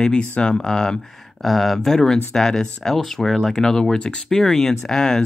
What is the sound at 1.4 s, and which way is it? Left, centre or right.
Speech, centre.